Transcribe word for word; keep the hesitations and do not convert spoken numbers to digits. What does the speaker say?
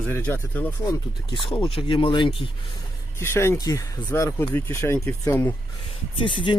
Заряджати телефон, тут такий сховочок є маленький, кишеньки, зверху дві кишеньки в цьому. Ці сидіння.